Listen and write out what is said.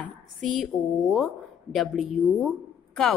C-O-W, cow.